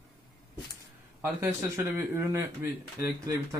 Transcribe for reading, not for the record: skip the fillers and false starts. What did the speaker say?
Arkadaşlar, şöyle bir ürünü bir elektriğe bir.